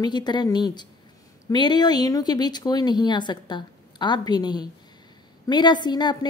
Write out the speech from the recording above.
की तरह नीच। मेरे और ईनू के बीच कोई नहीं आ सकता, आप भी नहीं। मेरा सीना अपने।